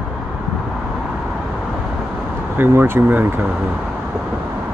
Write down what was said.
Like a marching band kind of thing.